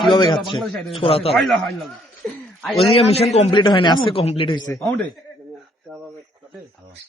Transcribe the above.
কিভাবে খাচ্ছে ছোড়া তাল। ওদিকে মিশন কমপ্লিট হয়নি, আজকে কমপ্লিট হয়েছে।